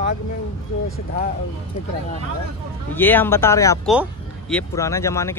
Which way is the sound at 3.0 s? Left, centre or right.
Centre.